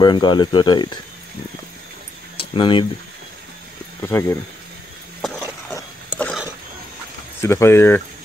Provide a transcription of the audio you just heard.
Burn garlic out of it. No need. Just again. See the fire?